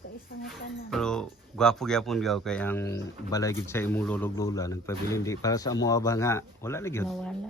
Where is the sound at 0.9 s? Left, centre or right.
Centre.